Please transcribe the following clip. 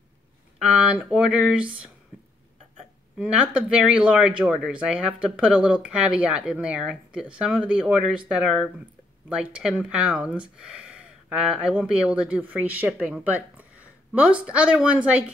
On orders, not the very large orders. I have to put a little caveat in there. Some of the orders that are like 10 pounds, I won't be able to do free shipping, but most other ones I